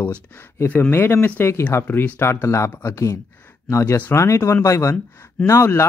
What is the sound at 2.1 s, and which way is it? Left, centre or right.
Speech, left.